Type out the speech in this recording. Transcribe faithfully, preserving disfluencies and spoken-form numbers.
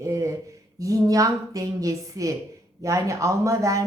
Yin yang dengesi, yani alma verme.